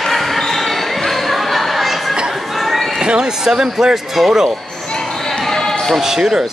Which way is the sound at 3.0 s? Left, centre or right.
Right.